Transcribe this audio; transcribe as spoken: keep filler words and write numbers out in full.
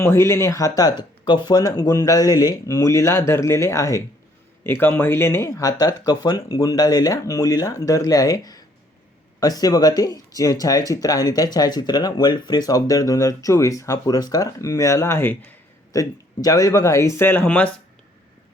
महिलेने हातात कफन गुंडाळलेले मुलीला धरलेले आहे. एका महिलेने हातात कफन गुंडाळलेल्या मुलीला धरले आहे असे बघा ते छायाचित्र आणि त्या छायाचित्राला World Press of the दोन हजार चोवीस हा पुरस्कार मिळाला आहे. तर ज्यावेळी बघा इस्रायल हमास.